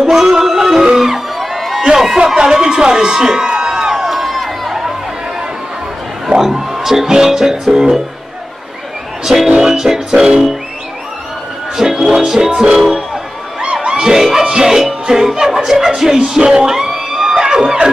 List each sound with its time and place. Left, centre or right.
0.1 s yodeling: centre
0.9 s music: centre
1.6 s a sound: centre
2.1 s a sound: right
6.2 s a sound: centre
6.7 s speech: centre
9.2 s speech: centre
10.1 s speech: right
11.7 s speech: centre
12.3 s music: centre
13.8 s speech: right
16.6 s a sound: centre
17.3 s crowd: right